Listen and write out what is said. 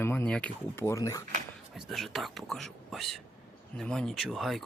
Нема ніяких упорних. Ось даже так покажу. Ось. Нема нічого, гайку.